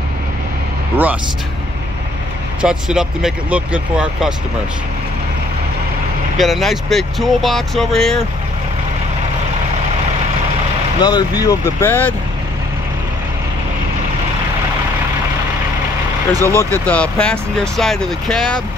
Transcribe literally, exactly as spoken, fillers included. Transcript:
Rust. Touched it up to make it look good for our customers. Got a nice big toolbox over here. Another view of the bed. There's a look at the passenger side of the cab.